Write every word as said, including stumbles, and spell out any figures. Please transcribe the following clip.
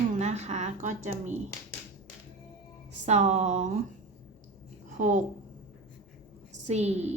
นะคะก็จะมี สอง หก สี่